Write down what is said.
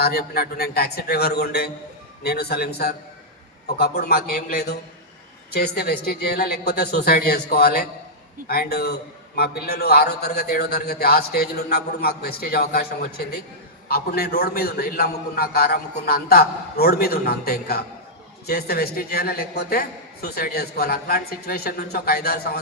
Sir చెప్పినట్టు నేను taxi డ్రైవర్గా ఉండే. నేను సలీం సార్ ఒకప్పుడు మాకేం లేదు, చేస్తే వెస్టీజ్ చేయాలా లేకపోతే సూసైడ్ చేసుకోవాలి. అండ్ మా పిల్లలు 6వ తరగతి 7వ తరగతి ఆ స్టేజ్లో ఉన్నప్పుడు మాకు వెస్టీజ్ అవకాశం వచ్చింది. అప్పుడు నేను రోడ్డు మీద ఉన్నా, ఇల్లు అమ్ముకున్నా, కారు అమ్ముకున్నా, అంతా రోడ్డు మీద ఉన్నా అంతే. ఇంకా చేస్తే వెస్టీజ్ చేయాలి లేకపోతే సూసైడ్ చేసుకోవాలి. అట్లాంటి సిచ్యువేషన్ నుంచి ఒక 5-6 సంవత్సరాలు.